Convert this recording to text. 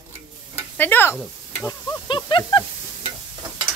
Sedap.